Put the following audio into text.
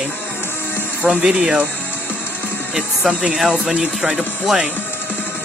From video, it's something else when you try to play.